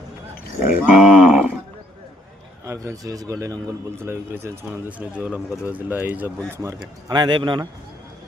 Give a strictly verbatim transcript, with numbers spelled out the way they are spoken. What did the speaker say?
Hi friends, వేసి golden Ongole bulls live విక్రయించి మనం చూసిన జోగులాంబ గద్వాల జిల్లా ఐజా బుల్స్ మార్కెట్. అన్నా, ఇదే అయిపోయినా?